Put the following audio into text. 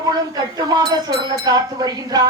கட்டுமாக சொல்ல காத்து வருகின்றார்.